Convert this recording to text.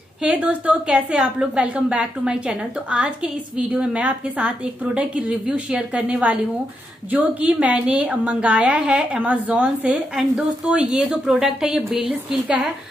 हे दोस्तों, कैसे आप लोग, welcome back to my channel. तो आज के इस वीडियो में मैं आपके साथ एक प्रोडक्ट की रिव्यू शेयर करने वाली हूँ जो कि मैंने मंगाया है अमेज़न से। एंड दोस्तों ये जो प्रोडक्ट है ये बिल्ड स्किल का है।